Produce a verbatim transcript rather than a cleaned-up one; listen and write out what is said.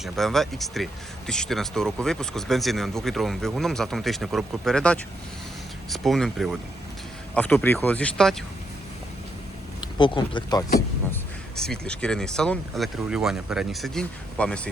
B M W X три дві тисячі чотирнадцятого року випуску з бензиновим двохлітровим двигуном, з автоматичною коробкою передач, з повним приводом. Авто приїхало зі Штатів. По комплектації у нас світлий шкіряний салон, електрорегулювання передніх сидінь, пам'ять.